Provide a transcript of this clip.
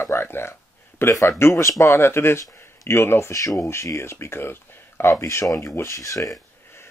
Right now. But if I do respond after this, you'll know for sure who she is because I'll be showing you what she said.